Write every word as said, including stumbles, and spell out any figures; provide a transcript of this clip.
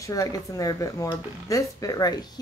Sure that gets in there a bit more, but this bit right